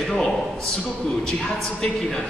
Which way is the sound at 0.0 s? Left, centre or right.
Centre.